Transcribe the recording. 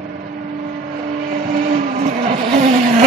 (no speech)